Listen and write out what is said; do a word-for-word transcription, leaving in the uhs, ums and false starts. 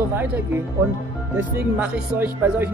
Weitergehen. Und deswegen mache ich solch, bei solchen